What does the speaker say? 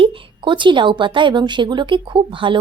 কচি লাউ পাতা এবং সেগুলোকে খুব ভালো।